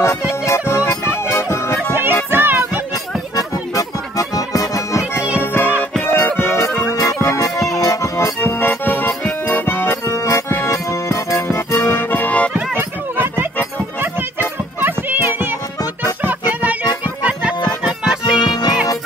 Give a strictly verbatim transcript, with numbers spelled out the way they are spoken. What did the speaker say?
Третий круг, кружится. Третий круг, третий круг, третий круг пошире. Буду шофера любим кататься на машине.